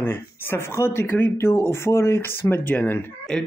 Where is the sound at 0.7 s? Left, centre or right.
Left.